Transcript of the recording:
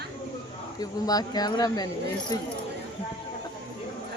ఇప్పుడు మా cameraman entry.